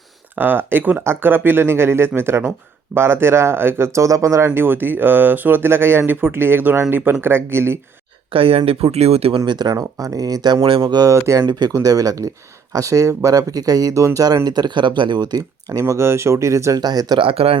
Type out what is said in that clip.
एकूण 11 पिलं निघालेली आहेत मित्रांनो. 12-13, एक 14-15 अंडी होती. सुरुवातीला काही अंडी फुटली, 1-2 अंडी पण क्रॅक गेली, काही अंडी फुटली होती पण मित्रांनो, आणि त्यामुळे मग ती अंडी फेकून द्यावी लागली. असे बऱ्यापैकी काही 2-4 अंडी तर खराब झाली होती. आणि मग शेवटी रिझल्ट आहे तर 11.